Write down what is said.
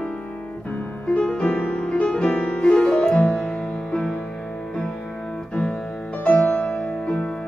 (no speech)